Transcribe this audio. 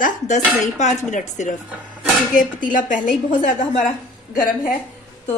10 नहीं 5 मिनट सिर्फ, क्योंकि पतीला पहले ही बहुत ज़्यादा हमारा गर्म है। तो।